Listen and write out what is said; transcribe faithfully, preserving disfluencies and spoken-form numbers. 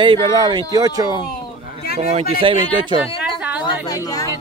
¿Verdad? veintiocho. Como veintiséis, veintiocho.